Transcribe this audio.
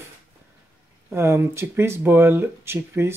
Chickpeas, boiled chickpeas.